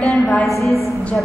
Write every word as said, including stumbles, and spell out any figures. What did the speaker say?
Rises.